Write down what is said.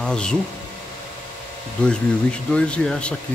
Azul 2022 e essa aqui.